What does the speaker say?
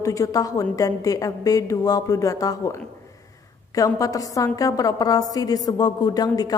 7 tahun dan DFB 22 tahun. Keempat tersangka beroperasi di sebuah gudang di